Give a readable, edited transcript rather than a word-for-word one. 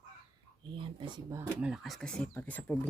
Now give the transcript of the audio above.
Ayan, pasibak. Malakas kasi pag sa probinsya.